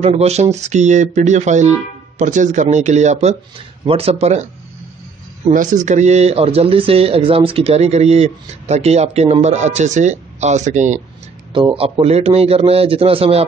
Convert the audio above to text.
Questions की ये PDF file purchase करने के लिए आप व्हाट्सएप पर मैसेज करिए और जल्दी से एग्ज़ाम्स की तैयारी करिए ताकि आपके नंबर अच्छे से आ सकें। तो आपको लेट नहीं करना है, जितना समय आप।